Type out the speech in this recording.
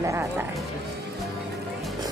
Na ata.